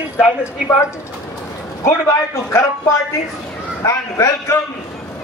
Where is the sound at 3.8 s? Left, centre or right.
Left.